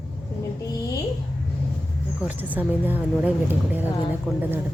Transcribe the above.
കുറച്ച് സമയം ഞാൻ അവനോട് എങ്ങോട്ടേ കൂടെ ഇങ്ങനെ കൊണ്ട് നടന്നു.